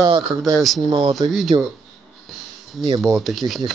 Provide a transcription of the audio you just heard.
Когда я снимал это видео, не было таких.